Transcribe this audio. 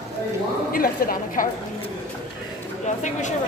You left it on the cart. Yeah, I think we should.